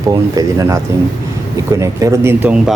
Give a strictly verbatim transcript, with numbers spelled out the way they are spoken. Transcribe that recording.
Phone, pwede na natin i-connect. Meron din tong.